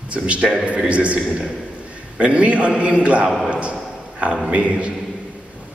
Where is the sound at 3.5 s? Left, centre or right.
Right.